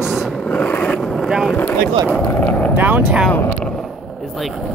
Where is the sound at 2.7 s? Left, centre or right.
Right.